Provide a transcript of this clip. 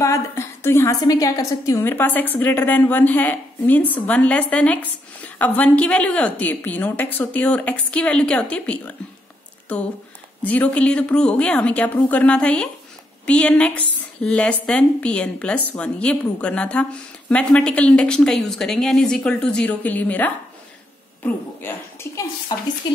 बाद तो यहां से मैं क्या कर सकती हूँ, मेरे पास x greater than 1 है, means 1 less than x। अब 1 की वैल्यू क्या होती है, P note x होती है, और x की वैल्यू क्या होती है, P1। तो 0 के लिए तो प्रूव हो गया, हमें क्या प्रूव करना था, ये Pnx less than Pn plus 1, ये प्रूव करना था। मैथमेटिकल इंडक्शन का यूज करेंगे, n is equal to 0 के लिए मेरा प्रूव हो गया। ठीक है, अब किसके